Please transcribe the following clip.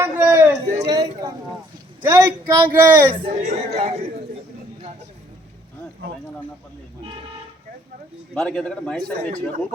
కాంగ్రెస్ జై కాంగ్రెస్. మనకి ఎందుకంటే మహేష్ తెచ్చిన.